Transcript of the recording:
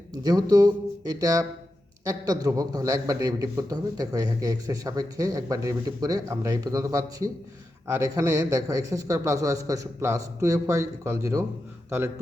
যেহেতু এটা একটা ধ্রুবক, তাহলে একবার ডেরিভেটিভ করতে হবে। দেখো, এখানে এক্সের সাপেক্ষে একবার ডেরিভেটিভ করে আমরা এই পর্যন্ত পাচ্ছি। আর এখানে দেখো, x square plus y square plus two f y equal zero, তাহলে।